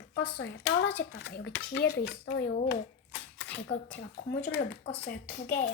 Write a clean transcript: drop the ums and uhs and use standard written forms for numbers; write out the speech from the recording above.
묶었어요. 떨어질까봐. 여기 뒤에도 있어요. 자, 이걸 제가 고무줄로 묶었어요. 두 개예요.